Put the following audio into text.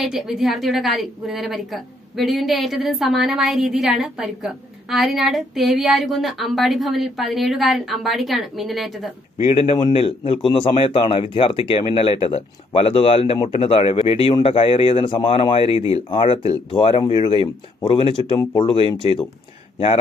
വിദ്യാർത്ഥിയുടെ കാലിൽ ഗുരുതര പരിക്ക്. വെടിയുണ്ട ഏറ്റതിന് സമാനമായ രീതിയിലാണ് പരിക്ക്. ആര്യനാട് തേവിയാരുകുന്ന് അമ്പാടി ഭവനിൽ 17-കാരൻ അമ്പാടിക്കാണ് മിന്നലേറ്റത്. വീടിന്റെ മുന്നിൽ നിൽക്കുന്ന സമയത്താണ് വിദ്യാർത്ഥിക്ക് മിന്നലേറ്റത്. വലതുകാലിന്റെ മുട്ടിന് താഴെ വെടിയുണ്ട കയറിയതിന് സമാനമായ രീതിയിൽ ആഴത്തിൽ ദ്വാരം വീഴുകയും മുറിവിന് ചുറ്റും പൊള്ളുകയും ചെയ്തു.